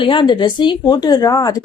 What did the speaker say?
அந்த ட்ரெஸ்ஸையும் போட்டுடுறான். அதுக்கு.